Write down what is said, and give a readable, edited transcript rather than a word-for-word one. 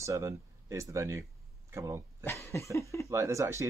7, here's the venue, come along. Like, there's actually